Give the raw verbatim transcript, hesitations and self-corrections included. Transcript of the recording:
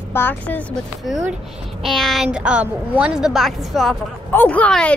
Boxes with food, and um, one of the boxes fell off. Oh god, I